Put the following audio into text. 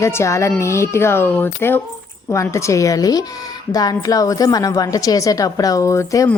చాలా నీట్గా అయితే వంట చేయాలి. దాంట్లో అయితే మనం వంట చేసేటప్పుడు అయితే.